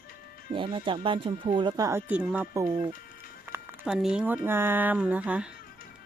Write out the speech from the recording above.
ย้ายมาจากบ้านชมพูแล้วก็เอากิ่งมาปลูก ตอนนี้งดงามนะคะ